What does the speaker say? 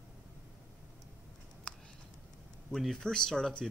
When you first start up the